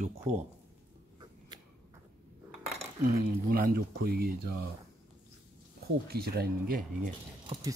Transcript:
좋고, 눈 안 좋고 이게 저 호흡기 질환 있는 게 이게 커피.